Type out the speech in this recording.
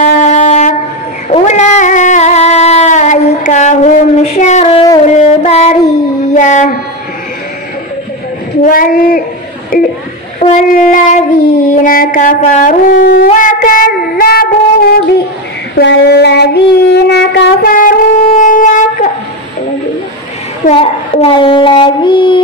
Ulaika hum syarrul bariyah. Walladzina kafaru wa kazzabu.